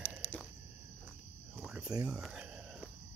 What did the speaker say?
I wonder if they are.